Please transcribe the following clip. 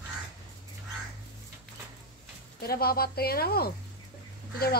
तेरा बाप आता है ना वो तुझे।